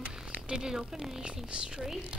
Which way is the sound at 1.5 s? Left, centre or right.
Right.